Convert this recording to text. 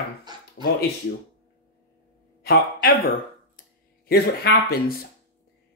Without issue. However, here's what happens.